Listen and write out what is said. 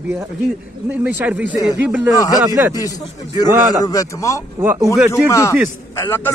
بها غير مش عارف غير بال gravelette. ديروا revêtement. Ouverture de piste. على الأقل.